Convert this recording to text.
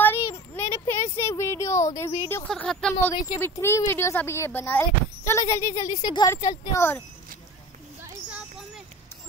Sorry, मैंने फिर से वीडियो हो गई, वीडियो ख़त्म हो गई थी। अभी 3 वीडियोस अभी ये बना रहे। चलो जल्दी जल्दी से घर चलते हैं। और गाइस आप हमें।